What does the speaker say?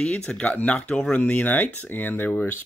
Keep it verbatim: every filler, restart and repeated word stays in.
Seeds had gotten knocked over in the night, and they were